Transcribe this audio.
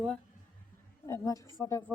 এবার ফটাফট।